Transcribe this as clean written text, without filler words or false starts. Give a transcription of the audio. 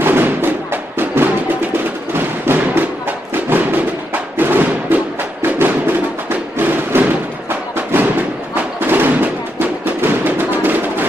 (no speech)